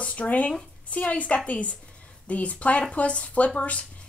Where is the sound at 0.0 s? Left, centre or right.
Left.